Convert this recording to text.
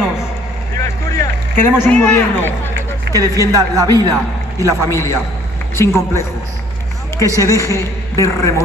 Queremos un gobierno que defienda la vida y la familia, sin complejos, que se deje de remover.